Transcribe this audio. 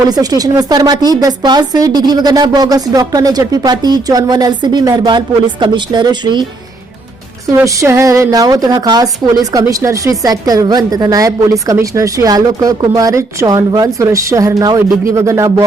Police station વિસ્તારમાંથી 10 pass degree વગરના bogus ડોક્ટરને ઝડપી પાડતી zone 1 LCB. મહેરબાન પોલીસ કમિશનર શ્રી સુરત શહેર નાઓ તથા ખાસ police commissioner Shri sector 1 તથા નાયબ police commissioner Shri Alok Kumar, zone 1, Surat શહેર નાઓએ ડિગ્રી વગરના.